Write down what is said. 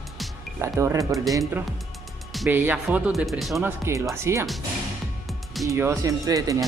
La torre por dentro. Veía fotos de personas que lo hacían y yo siempre tenía